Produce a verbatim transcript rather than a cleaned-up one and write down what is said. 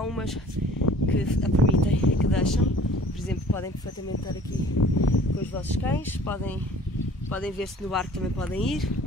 Há umas que a permitem e que deixam. Por exemplo, podem perfeitamente estar aqui com os vossos cães, podem, podem ver se no barco também podem ir.